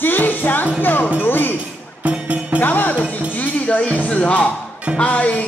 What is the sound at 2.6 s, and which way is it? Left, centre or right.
Music, left.